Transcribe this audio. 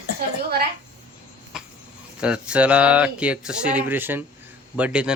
तर चला, केकचं सेलिब्रेशन बड्डे.